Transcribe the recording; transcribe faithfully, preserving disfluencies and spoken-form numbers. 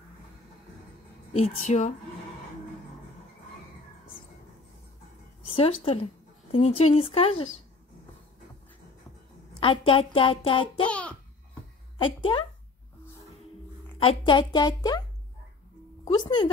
И чё? Все, что ли? Ты ничего не скажешь? А-тя-тя-тя-тя. А-тя? А-тя-тя-тя? Вкусный, да?